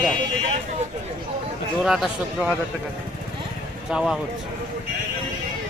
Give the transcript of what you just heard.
জোড়াটা 17,000 টাকা চাওয়া হচ্ছে।